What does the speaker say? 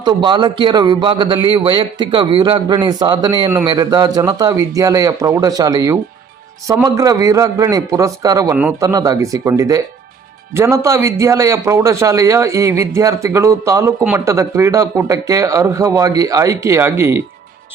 ಮತ್ತು ಬಾಲಕಿಯರ ವಿಭಾಗದಲ್ಲಿ ವೈಯಕ್ತಿಕ ವೀರಾಗ್ರಣಿ ಸಾಧನೆಯನ್ನು ಮೆರೆದ ಜನತಾ ವಿದ್ಯಾಲಯ ಪ್ರೌಢಶಾಲೆಯು ಸಮಗ್ರ ವೀರಾಗ್ರಣಿ ಪುರಸ್ಕಾರವನ್ನು ತನ್ನದಾಗಿಸಿಕೊಂಡಿದೆ. ಜನತಾ ವಿದ್ಯಾಲಯ ಪ್ರೌಢಶಾಲೆಯ ಈ ವಿದ್ಯಾರ್ಥಿಗಳು ತಾಲೂಕು ಮಟ್ಟದ ಕ್ರೀಡಾಕೂಟಕ್ಕೆ ಅರ್ಹವಾಗಿ ಆಯ್ಕೆಯಾಗಿ.